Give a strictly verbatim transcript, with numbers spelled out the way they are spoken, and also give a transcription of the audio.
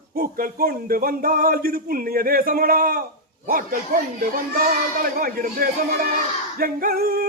பூக்கள் கொண்டு வந்தால் இது புண்ணிய தேசமடா, வாக்கள் கொண்டு வந்தால் தலை வாங்கிடும் தேசமடா. எங்கள்.